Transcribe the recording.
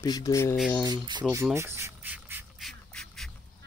Pic de Cropmax.